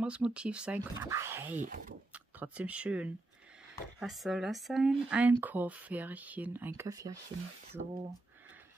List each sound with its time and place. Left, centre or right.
0.0 s speech: centre
1.6 s speech: right
2.1 s speech: centre